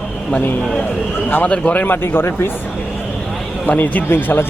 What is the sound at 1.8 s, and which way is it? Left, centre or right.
Speech, left.